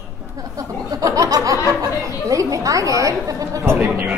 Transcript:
Leave me hanging. Not leaving you.